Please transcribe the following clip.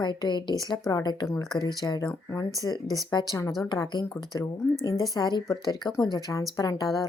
5 to 8 டேஸில் product உங்களுக்கு reach ஆகிடும். ஒன்ஸ் டிஸ்பேட்ச் ஆனதும் ட்ராக்கிங் கொடுத்துருவோம். இந்த சாரீ பொறுத்த வரைக்கும் கொஞ்சம் டிரான்ஸ்பரண்ட்டாக தான்.